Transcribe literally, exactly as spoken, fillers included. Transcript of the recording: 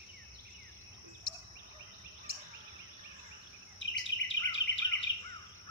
(no speech)